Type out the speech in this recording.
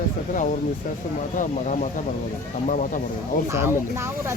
ಹತ್ರ ಅವ್ರ ಮಿಸ್ಸಸ್ ಮಾತ್ರ, ಮಗ ಮಾತ್ರ ಬರ್ಬೋದು, ತಮ್ಮ ಮಾತ್ರ ಬರ್ಬೋದು, ಅವ್ರ ಫ್ಯಾಮಿಲಿ. ನಾವು.